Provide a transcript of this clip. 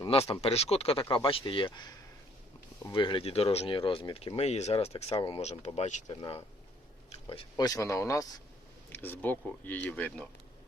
У нас там перешкодка така, бачите, є у вигляді дорожньої розмітки. Ми її зараз так само можемо побачити на ось. Ось вона у нас, збоку її видно.